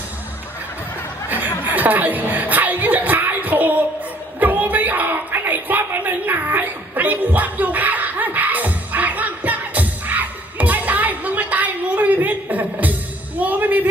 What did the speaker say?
ใครก็จะทายถูก ดูไม่ออกอันไหนความอันไหนหงาย อันนี้กูคว่ำอยู่ กูคว่ำจ้า ไม่ตาย มึงไม่ตาย งูไม่มีพิษ งูไม่มีพิษ